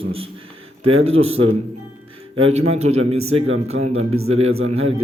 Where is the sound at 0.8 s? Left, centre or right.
Right.